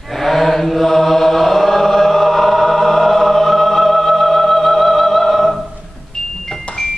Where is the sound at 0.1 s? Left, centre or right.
Centre.